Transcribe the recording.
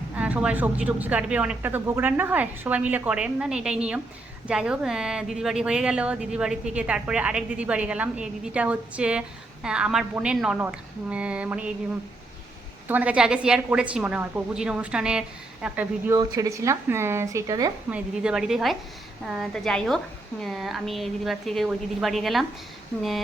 সবাই সবজি টবজি কাটবে, অনেকটা তো ভোগ রান্না হয়, সবাই মিলে করে, মানে এটাই নিয়ম। যাই হোক, দিদির বাড়ি হয়ে গেল। দিদির বাড়ি থেকে তারপরে আরেক দিদির বাড়ি গেলাম। এই দিদিটা হচ্ছে আমার বোনের ননদ। মানে এই তোমাদের কাছে আগে শেয়ার করেছি মনে হয়, প্রভুজির অনুষ্ঠানের একটা ভিডিও ছেড়েছিলাম, সেইটাতে মানে দিদিদের বাড়িতেই হয়। তা যাই হোক, আমি এই দিদির বাড়ি থেকে ওই দিদির বাড়ি গেলাম।